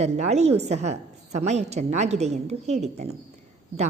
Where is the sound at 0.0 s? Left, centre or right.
Right.